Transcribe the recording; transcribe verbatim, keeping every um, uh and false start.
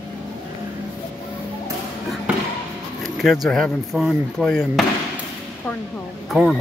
Kids are having fun playing Cornhole. Cornhole.